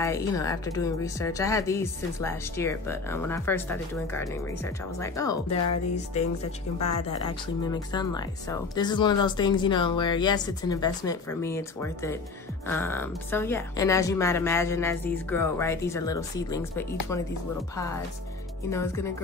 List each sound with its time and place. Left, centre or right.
0.0 s a woman's voice: centre
18.7 s a woman's voice: centre